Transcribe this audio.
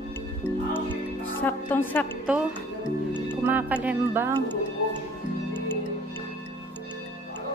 Saktong-sakto. Kumakalembang.